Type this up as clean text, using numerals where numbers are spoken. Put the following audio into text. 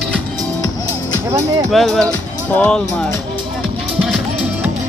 Well, well, fall Mar.